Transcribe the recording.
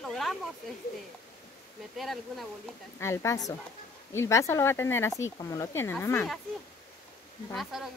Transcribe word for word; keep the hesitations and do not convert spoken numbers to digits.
Logramos este, meter alguna bolita al vaso. Al vaso. Y el vaso lo va a tener así como lo tiene, mamá. así, Así. Ajá, solo.